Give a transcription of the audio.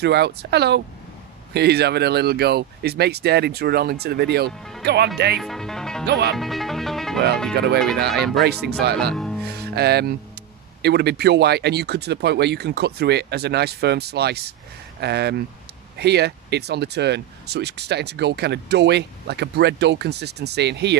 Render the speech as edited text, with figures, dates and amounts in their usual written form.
Throughout. Hello. He's having a little go. His mate's dared him to run on into the video. Go on, Dave. Go on. Well, you got away with that. I embrace things like that. It would have been pure white, and you could to the point where you can cut through it as a nice firm slice. Here, it's on the turn, so it's starting to go kind of doughy, like a bread dough consistency. And here,